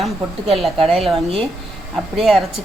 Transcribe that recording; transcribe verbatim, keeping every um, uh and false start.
பொட்டுக்கடலை கடையில் வாங்கி அப்படியே அரைச்சி.